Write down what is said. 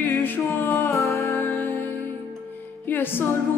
衰，月色。